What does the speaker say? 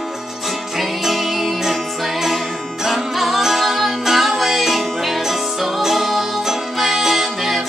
To Canaan's land, I'm on my way, where the soul of man never.